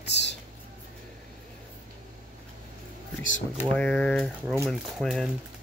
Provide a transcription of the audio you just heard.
Reese McGuire, Roman Quinn.